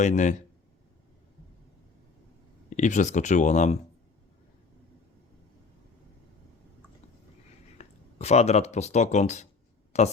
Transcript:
Kolejny. I przeskoczyło nam. Kwadrat, prostokąt. Ta